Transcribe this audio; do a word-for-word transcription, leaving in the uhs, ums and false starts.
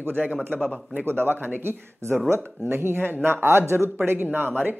हो जाएगा, मतलब अब अपने को दवा खाने की जरूरत नहीं है, ना आज जरूरत पड़ेगी ना हमारे।